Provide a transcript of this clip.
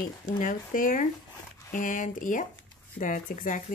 Note there. And yep, that's exactly